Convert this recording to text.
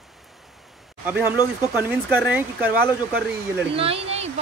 अभी हम लोग इसको कन्विंस कर रहे हैं कि करवा लो जो कर रही है ये लड़की। नहीं नहीं।